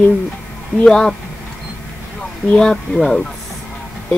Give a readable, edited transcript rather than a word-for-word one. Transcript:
Re-uploads.